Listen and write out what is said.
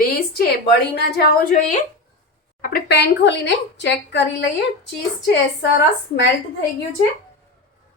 Base છે એ બળી ન જવો જોઈએ. આપણે પેન ખોલીને ચેક કરી લઈએ. ચીઝ છે એ સરસ મેલ્ટ થઈ ગયું છે.